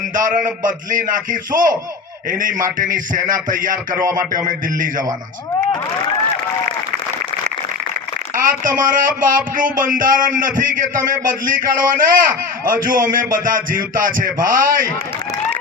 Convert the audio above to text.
બંધારણ બદલી નાખીશું. એની માટેની સેના તૈયાર કરવા માટે અમે દિલ્હી જવાના છે. આ તમારા બાપનું બંધારણ નથી કે તમે બદલી કાઢવાના. હજુ અમે બધા જીવતા છે ભાઈ.